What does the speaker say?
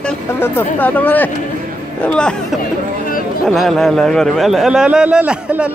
Έλα, δεν το φτάνω, μωρέ. Έλα. Έλα, έλα, έλα, αγόρι μου. Έλα, έλα, έλα, έλα, έλα.